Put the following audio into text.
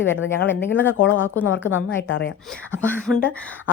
വരുന്നത്. ഞങ്ങൾ എന്തെങ്കിലുമൊക്കെ കുളമാക്കുമെന്ന് അവർക്ക് നന്നായിട്ടറിയാം. അപ്പോൾ അതുകൊണ്ട്.